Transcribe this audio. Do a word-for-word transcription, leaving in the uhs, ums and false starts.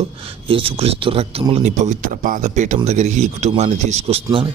యేసుక్రీస్తు రక్తములో నీ పవిత్ర పాదపీఠం దగ్గరికి ఈ కుటుంబాన్ని తీసుకొస్తున్నాను.